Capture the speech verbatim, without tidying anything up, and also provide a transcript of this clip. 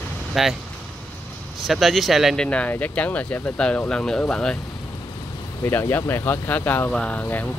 Đây, sắp tới chiếc xe lên trên này chắc chắn là sẽ phải tờ một lần nữa các bạn ơi. Vì đoạn dốc này khá, khá cao và ngày hôm